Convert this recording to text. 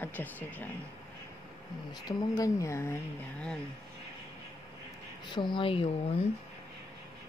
Adjust siya dyan. Gusto mong ganyan, yan. So, ngayon,